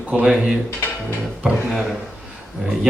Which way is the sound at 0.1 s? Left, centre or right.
Centre.